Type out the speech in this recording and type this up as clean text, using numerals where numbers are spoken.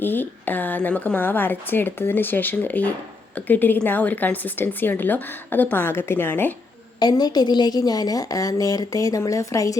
ഈ നമുക്ക് മാവ് അരച്ചെടുത്തതിന് ശേഷം ഈ കിട്ടിയിരിക്കുന്ന ആ ഒരു കൺസിസ്റ്റൻസി ഉണ്ടല്ലോ, അത് പാകത്തിനാണ്. എന്നിട്ട് ഇതിലേക്ക് ഞാൻ നേരത്തെ നമ്മൾ ഫ്രൈ